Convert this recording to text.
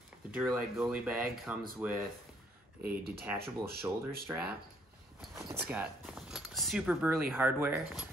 The Duralite Goalie Bag comes with a detachable shoulder strap. It's got super burly hardware.